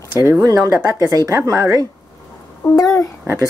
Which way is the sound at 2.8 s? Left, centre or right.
Left.